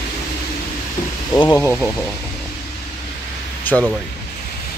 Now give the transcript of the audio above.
ओहो हो, चलो भाई।